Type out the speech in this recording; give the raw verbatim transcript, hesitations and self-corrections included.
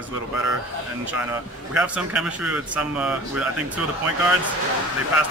A little better in China. We have some chemistry with some, uh, with I think two of the point guards. They pass.